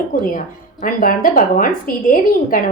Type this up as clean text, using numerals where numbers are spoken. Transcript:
கூறினார். அன்பார்ந்த பகவான், ஸ்ரீதேவியின் கணவன்.